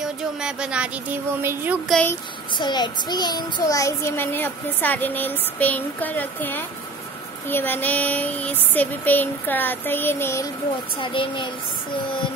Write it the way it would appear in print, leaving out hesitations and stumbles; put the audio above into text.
जो मैं बना रही थी वो मेरी रुक गई। So let's begin. So guys, ये मैंने अपने सारे नेल्स पेंट कर रखे हैं। ये मैंने इससे भी पेंट करा था। ये नेल, बहुत सारे नेल्स।